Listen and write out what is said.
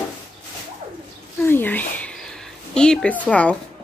Ai, ai. E, pessoal,